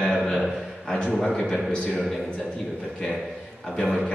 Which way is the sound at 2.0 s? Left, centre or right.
Centre.